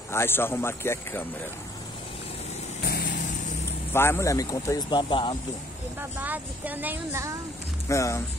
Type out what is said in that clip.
Ai, deixa eu arrumar aqui a câmera. Vai, mulher, me conta aí os babados. Que babado? Tenho nenhum, não. Não.